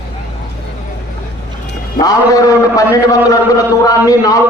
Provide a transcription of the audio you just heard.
నాలుగో రౌండ్ 1200 అడుగుల దూరాన్ని 4.